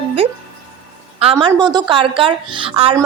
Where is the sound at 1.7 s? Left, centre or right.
Centre.